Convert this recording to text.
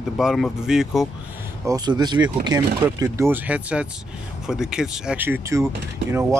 The bottom of the vehicle. Also, this vehicle came equipped with those headsets for the kids actually to, you know,